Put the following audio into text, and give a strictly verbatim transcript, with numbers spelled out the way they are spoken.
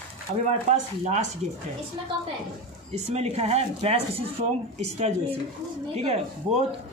अभी हमारे पास last gift है। इसमें कप है, इसमें लिखा है best wishes from Ishita Joshi, ठीक है। बहुत।